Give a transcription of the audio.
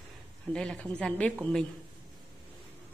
Còn đây là không gian bếp của mình.